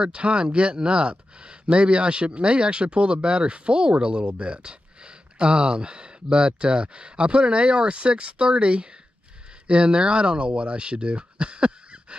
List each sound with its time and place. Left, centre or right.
0.0 s speech: right